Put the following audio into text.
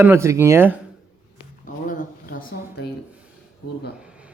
என்ன வச்சுருக்கீங்க? அவ்வளோதான், ரசம், தயிர், ஊறுகாய்.